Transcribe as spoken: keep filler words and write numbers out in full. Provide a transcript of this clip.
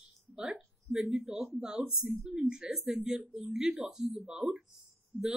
But when we talk about simple interest, then we are only talking about the